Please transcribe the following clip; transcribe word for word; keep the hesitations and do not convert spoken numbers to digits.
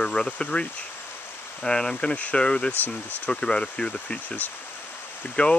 Rutherford Reach, and I'm going to show this and just talk about a few of the features. The goal